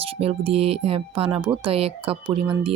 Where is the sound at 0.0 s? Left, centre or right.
Right.